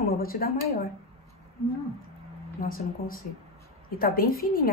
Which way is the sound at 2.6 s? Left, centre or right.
Left.